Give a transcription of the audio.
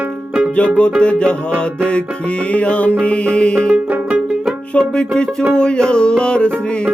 জগতে যাহা দেখি আমি সব কিছু আল্লাহর।